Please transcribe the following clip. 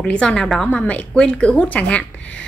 Lý do nào đó mà mẹ quên cữ hút chẳng hạn.